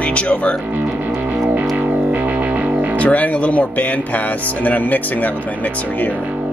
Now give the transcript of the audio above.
Reach over. So we're adding a little more bandpass, and then I'm mixing that with my mixer here.